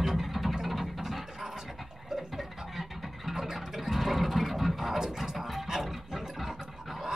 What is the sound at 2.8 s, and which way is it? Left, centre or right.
Music, centre.